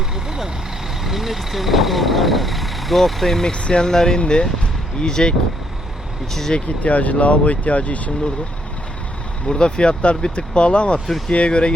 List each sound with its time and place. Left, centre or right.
0.3 s speech: centre
1.0 s speech: centre
3.4 s speech: left
4.2 s speech: left
6.5 s speech: left
6.8 s speech: left
9.5 s speech: left